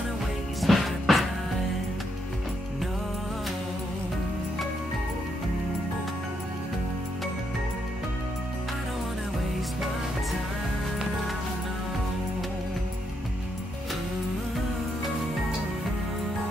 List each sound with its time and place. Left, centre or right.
0.6 s music: centre